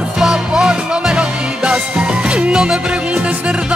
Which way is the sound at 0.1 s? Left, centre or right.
Centre.